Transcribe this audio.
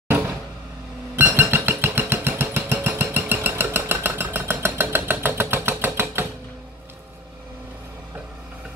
(no speech)